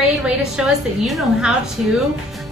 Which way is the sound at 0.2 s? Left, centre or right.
Centre.